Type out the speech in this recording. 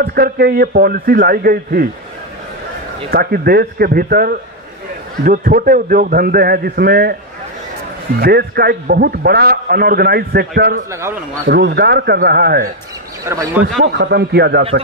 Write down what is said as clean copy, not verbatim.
करके ये पॉलिसी लाई गई थी ताकि देश के भीतर जो छोटे उद्योग धंधे हैं, जिसमें देश का एक बहुत बड़ा अनऑर्गेनाइज सेक्टर रोजगार कर रहा है, उसको खत्म किया जा सके।